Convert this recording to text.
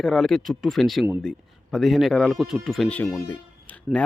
ఎకరాలకి చుట్టూ ఫెన్సింగ్ ఉంది. 15 ఎకరాలకు చుట్టూ ఫెన్సింగ్ ఉంది.